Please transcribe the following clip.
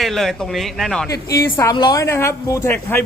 เลยตรงนี้แน่นอน E 300นะครับ BlueTEC.